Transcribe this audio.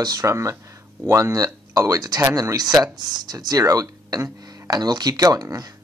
Goes from 1 all the way to 10 and resets to 0 again, and we'll keep going.